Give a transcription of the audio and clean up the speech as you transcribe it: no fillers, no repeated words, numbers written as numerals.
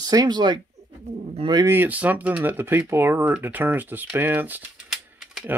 Seems like maybe it's something that the people over at Deterrence Dispensed.